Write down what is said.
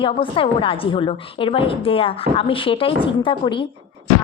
অবস্থায় ও রাজি হলো। এরপরে আমি সেটাই চিন্তা করি।